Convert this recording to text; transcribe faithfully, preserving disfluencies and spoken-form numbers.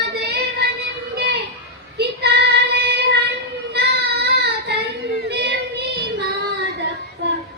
ದೇವ ನಿಮ್ಗೆ ಕಿತ್ತಾಳೆ ಹಣ್ಣ ತಂದೆವ್ನಿ ಮಾದಪ್ಪ.